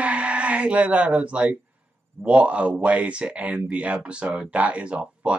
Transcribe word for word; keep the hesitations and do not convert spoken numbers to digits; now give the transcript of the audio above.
Like that. I was like, what a way to end the episode. That is a fucking